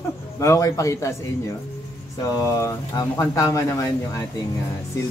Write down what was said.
Bago ko ipakita sa inyo. So, mukhang tama naman yung ating seal.